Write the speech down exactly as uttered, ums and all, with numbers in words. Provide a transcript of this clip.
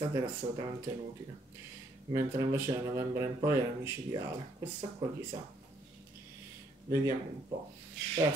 Era assolutamente inutile, mentre invece da novembre in poi era micidiale. Questa qua chissà, vediamo un po'.